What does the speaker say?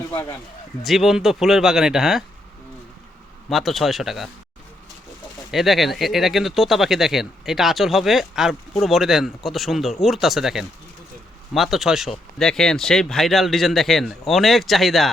বাগান। জীবন্ত ফুলের বাগান এটা, হ্যাঁ, মাত্র 600 টাকা। এই দেখেন, এটা কিন্তু তোতা পাখি দেখেন, এটা আঁচল হবে আর পুরো বডি দেখেন কত সুন্দর উড়তাছে দেখেন, মাত্র 600। দেখেন সেই ভাইরাল ডিজাইন দেখেন, অনেক চাহিদা।